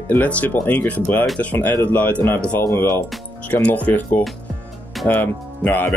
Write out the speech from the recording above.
LED-strip al één keer gebruikt. Dat is van Edit Light en hij bevalt me wel. Dus ik heb hem nog een keer gekocht. Nou, hij